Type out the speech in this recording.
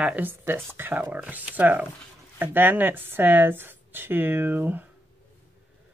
That is this color. So, and then it says to